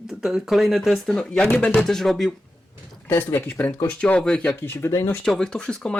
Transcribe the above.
Kolejne testy, no ja nie będę też robił testów jakichś prędkościowych, jakichś wydajnościowych, to wszystko ma